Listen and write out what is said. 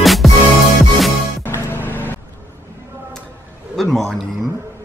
Good morning.